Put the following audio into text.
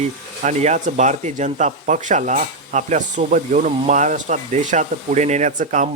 आणि याच भारतीय जनता पक्षाला आपल्या सोबत घेऊन महाराष्ट्रात, देशात पुढे नेण्याचं काम.